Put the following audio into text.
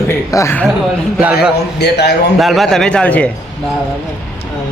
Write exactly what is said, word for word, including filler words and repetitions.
લાલભા. બે ટાયર. લાલભા, તમે ચાલશે. ના.